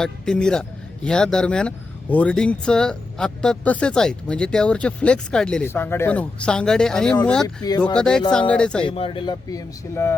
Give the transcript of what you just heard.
ते नीरा ह्या दरम्यान होर्डिंगचं आत्ता तसेच आहेत, म्हणजे त्यावरचे फ्लेक्स काढलेले आहेत. सांगाडे. पण सांगाडे आणि मुळात धोकादायक सांगाडेच आहेत. PMRDला, PMCला.